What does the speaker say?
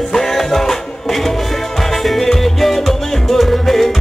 Cielo. ¿Y cómo se llama? Hace bello lo mejor de